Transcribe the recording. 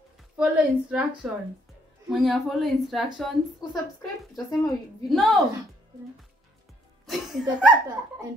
Follow instructions. Mwenye follow instructions. Kusubscribe tutasema No. Nitakata.